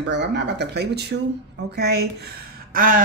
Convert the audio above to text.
Bro, I'm not about to play with you, okay?